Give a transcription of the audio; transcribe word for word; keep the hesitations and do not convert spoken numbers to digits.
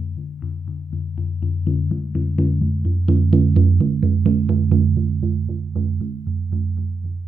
(no speech)